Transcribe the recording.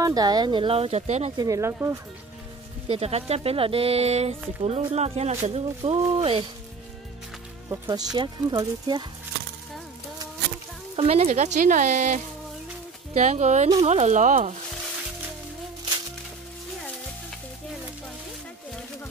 Để này lâu cho tết này thì này lâu cứ thì cho các cháu bé là đi chỉ phụ luôn nó thế là cái lúc cú ấy bộ khó xía không có gì thế có mấy này chỉ có chín rồi chẳng có nó mất là lo.